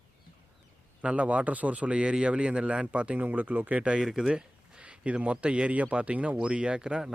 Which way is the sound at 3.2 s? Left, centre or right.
Right.